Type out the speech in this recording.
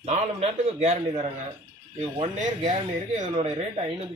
4 மணி நேரத்துக்கு கேரண்டி தரேங்க. இது 1 இயர் கேரண்டி இருக்குது. இதனோட ரேட் 500.